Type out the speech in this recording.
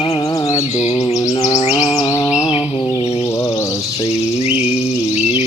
هو.